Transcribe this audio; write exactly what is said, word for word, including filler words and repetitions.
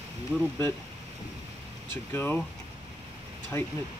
A little bit to go. Tighten it.